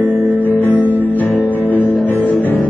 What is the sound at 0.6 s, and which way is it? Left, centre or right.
Music, left.